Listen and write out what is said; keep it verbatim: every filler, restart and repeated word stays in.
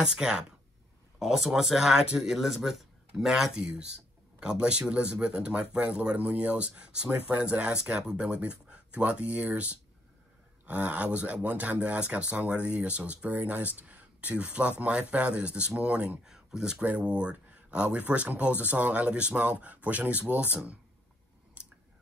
ASCAP. Also want to say hi to Elizabeth Matthews. God bless you, Elizabeth, and to my friends, Loretta Munoz, so many friends at ASCAP who've been with me throughout the years. Uh, I was at one time the ASCAP Songwriter of the Year, so it's very nice to fluff my feathers this morning with this great award. Uh, we first composed the song, I Love Your Smile, for Shanice Wilson.